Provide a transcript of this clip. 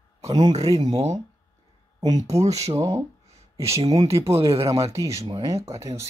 Con un ritmo, un pulso y sin ningún tipo de dramatismo, ¿eh? Atención.